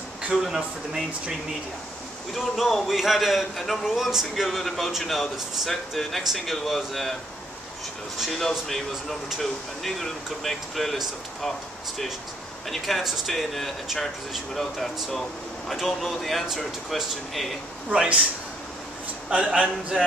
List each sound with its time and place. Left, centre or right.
0.3 s speech: centre
2.3 s speech: centre
8.3 s speech: centre
12.6 s speech: centre
17.8 s a man's voice: right
19.3 s a man's voice: right